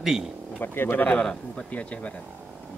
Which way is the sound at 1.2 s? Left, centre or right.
Centre.